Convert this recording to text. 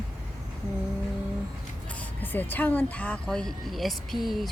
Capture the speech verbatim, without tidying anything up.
음, 글쎄요, 창은 다 거의 에스피.